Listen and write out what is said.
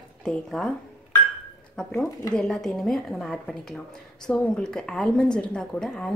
தேங்காய், அப்புறம் இது எல்லாத்தையுமே நம்ம ஆட் பண்ணிக்கலாம். ஸோ உங்களுக்கு ஆல்மண்ட்ஸ் இருந்தால் கூட.